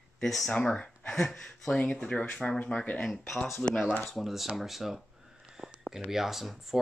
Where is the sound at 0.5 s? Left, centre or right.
Left.